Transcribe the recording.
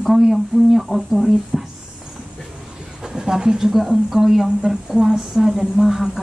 Engkau yang punya otoritas, tetapi juga Engkau yang berkuasa dan maha.